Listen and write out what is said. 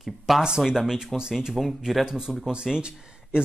Que passam aí da mente consciente, vão direto no subconsciente.